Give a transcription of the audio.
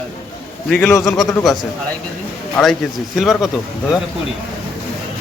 মৃগেলের ওজন কতটুকু আছে? 2.5 KG. 2.5 KG. Silver কত দাদা? 20।